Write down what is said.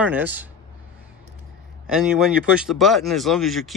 Harness. And when you push the button, as long as you